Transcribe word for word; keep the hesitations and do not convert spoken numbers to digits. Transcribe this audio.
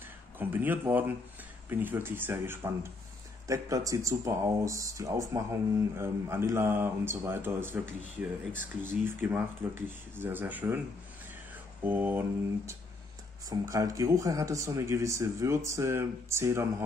Kombiniert worden. Bin ich wirklich sehr gespannt. Deckblatt sieht super aus, die Aufmachung, ähm, Anila und so weiter ist wirklich äh, exklusiv gemacht, wirklich sehr, sehr schön. Und vom Kaltgeruch her hat es so eine gewisse Würze, Zedernholz.